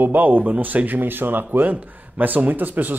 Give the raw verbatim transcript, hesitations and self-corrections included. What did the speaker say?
Oba-oba. Eu não sei dimensionar quanto, mas são muitas pessoas.